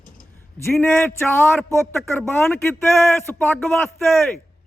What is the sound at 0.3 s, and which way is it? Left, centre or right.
A man's voice, centre.